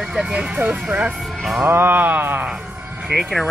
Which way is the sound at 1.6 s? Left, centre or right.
Right.